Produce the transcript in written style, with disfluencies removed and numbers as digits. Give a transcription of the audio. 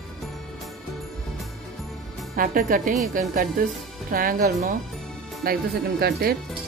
After cutting, you can cut this triangle, no? Like this you can cut it.